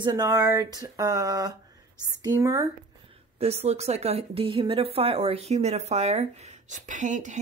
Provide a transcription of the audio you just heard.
Cuisinart steamer. This looks like a dehumidifier or a humidifier. Paint.